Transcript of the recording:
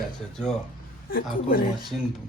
છે જો, આખું મશીન.